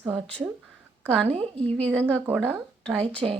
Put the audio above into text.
కానీ ఈ విధంగా కూడా ట్రై చేయండి.